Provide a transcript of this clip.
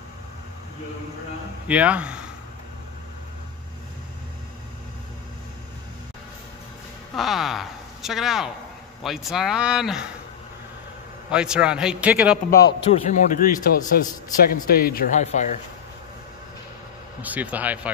Yeah. Ah, check it out. Lights are on. Lights are on. Hey, kick it up about 2 or 3 more degrees till it says second stage or high fire. We'll see if the high fire.